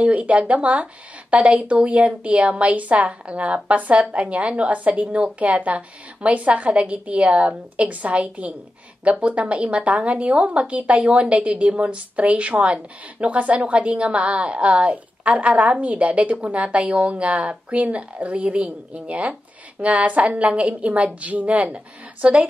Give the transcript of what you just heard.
Iti agdama, ta daytoyen ti maysa nga paset ania no sadino ket maysa kadagiti exciting. Gapu ta maimatangan yo, makita yon daytoy demonstration no kasano kadi nga ar-aramid daytoy kunatayo nga queen rearing, inya nga saan lang nga imaginen. So.